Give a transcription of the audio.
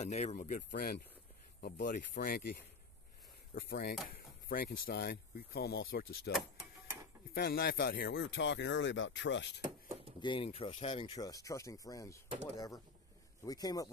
My neighbor, my good friend, my buddy Frankie, or Frank, Frankenstein. We call him all sorts of stuff. He found a knife out here. We were talking earlier about trust, gaining trust, having trust, trusting friends, whatever. So we came up